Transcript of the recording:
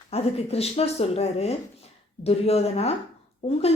அதுக்கு கிருஷ்ணர் சொல்கிறாரு, துரியோதனா, உங்கள்